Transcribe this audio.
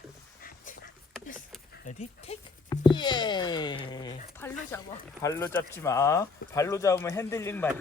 Ready, take. 예. 발로 잡아. 발로 잡지 마. 발로 잡으면 핸들링.